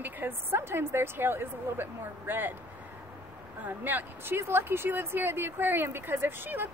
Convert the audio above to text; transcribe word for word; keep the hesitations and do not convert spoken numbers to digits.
Because sometimes their tail is a little bit more red. Um, now, she's lucky she lives here at the aquarium, because if she looked